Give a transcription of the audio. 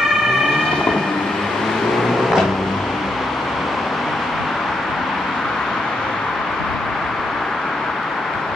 (no speech)